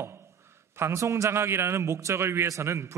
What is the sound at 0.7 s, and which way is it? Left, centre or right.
A man's voice, right.